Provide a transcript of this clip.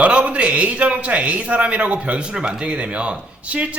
여러분들이 A 자동차 A 사람이라고 변수를 만들게 되면 실제